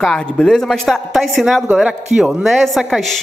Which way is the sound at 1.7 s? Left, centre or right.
Centre.